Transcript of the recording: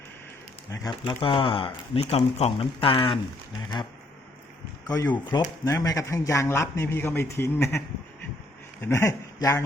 นะครับ แล้วก็นี่กล่องน้ำตาลนะครับ ก็อยู่ครบนะแม้กระทั่งยางรัดนี่พี่ก็ไม่ทิ้งนะ เห็นไหมยาง